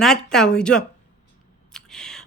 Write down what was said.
નાચતા હોય જો.